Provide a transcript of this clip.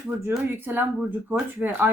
Burcu, yükselen burcu Koç ve Ay